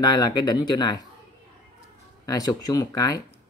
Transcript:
Đây là cái đỉnh chỗ này, sụt xuống một cái.